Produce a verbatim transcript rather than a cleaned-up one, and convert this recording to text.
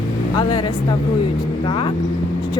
Але реставрують так, що